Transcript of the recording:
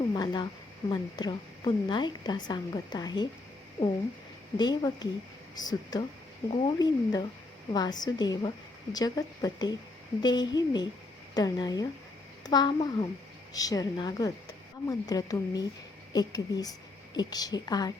तुम्हाला मंत्र पुन्हा एकदा सांगत आहे. ओम देवकी सुत गोविंद वासुदेव जगतपते देहि मे तनय त्वामहं शरणागत. हा मंत्र तुम्ही 21, 108.